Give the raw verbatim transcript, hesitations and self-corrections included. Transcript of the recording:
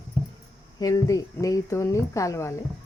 Healthy నెయ్యితోని కాలవాలి.